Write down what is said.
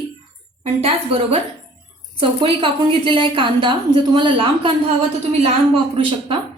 आणि त्याचबरोबर चौकोळी कापून घेतलेला आहे कांदा. जर तुम्हाला लांब कांदा हवा तर तुम्ही लांब वापरू शकता.